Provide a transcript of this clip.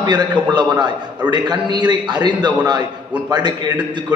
இரக்கமுள்ளவனாய் அவருடைய கண்ணீரை அறிந்தவனாய் உன் படுக்கை எடுத்துக்கொண்டு.